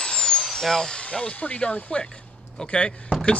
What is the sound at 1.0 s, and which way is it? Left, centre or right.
Speech, left.